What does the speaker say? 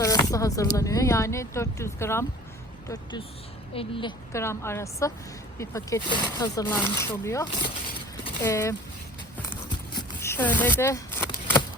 Arası hazırlanıyor. Yani 400 gram 450 gram arası bir paket hazırlanmış oluyor. Şöyle de.